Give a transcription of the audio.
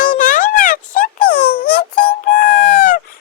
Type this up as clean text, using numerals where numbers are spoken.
বাক্স পেয়ে গেছি গো।